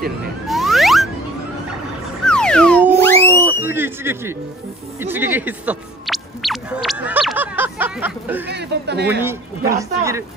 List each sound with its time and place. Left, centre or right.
0.5 s music: centre
2.2 s a sound: centre
3.3 s speech: centre
5.0 s a sound: centre
8.5 s a man's voice: right
9.2 s speech: centre